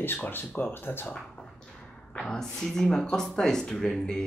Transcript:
स्कलरसिपको अवस्था छ। सिजीमा कस्ता स्टुडेन्टले?